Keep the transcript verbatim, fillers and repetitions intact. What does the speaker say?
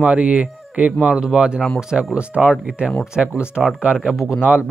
मारी है। किक मारने तो बाद जनाब मोटरसाइकिल स्टार्ट किया, मोटरसाइकिल स्टार्ट करके अब्बू को नाल।